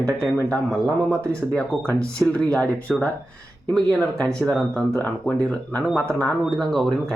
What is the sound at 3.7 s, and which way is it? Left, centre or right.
Speech, centre.